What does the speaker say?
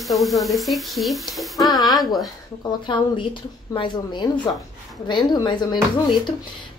Estou usando esse aqui. A água, vou colocar 1 litro, mais ou menos, ó. Tá vendo? Mais ou menos 1 litro.